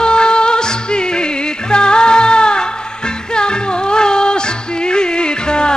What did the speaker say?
Χαμόσπιτα, χαμόσπιτα.